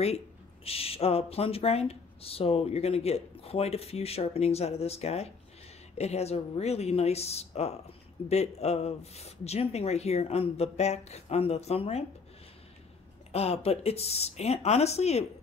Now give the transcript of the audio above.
Great plunge grind, so you're going to get quite a few sharpenings out of this guy. It has a really nice bit of jimping right here on the back on the thumb ramp. But it's honestly,